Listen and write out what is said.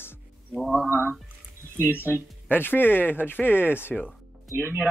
Porra, difícil, hein? É difícil, é difícil. Eu ia mirar.